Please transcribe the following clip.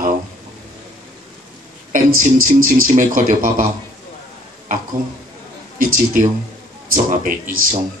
后，咱深深深深的看著爸爸、阿公，伊这张总也袂衣裳。